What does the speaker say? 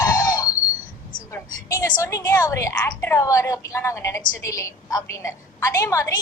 Super. நீங்க சொன்னீங்க அவர் actor ஆவாரு அப்படின்லாம் நாங்க நினைச்சதே இல்லை அப்படின்னு. அதே மாதிரி.